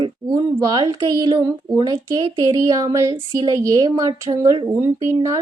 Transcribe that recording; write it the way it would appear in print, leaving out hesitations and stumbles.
உன் வாழ்க்கையிலும் உனக்கே தெரியாமல் சில ஏமாற்றங்கள் உன் பின்னால்.